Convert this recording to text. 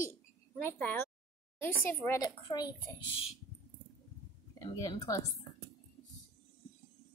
And I found elusive red crayfish. I'm getting close.